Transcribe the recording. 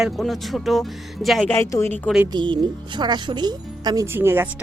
কোনো ছোট জায়গায় তৈরি করে দিইনি, সরাসরি আমি ঝিঙে গাছটা।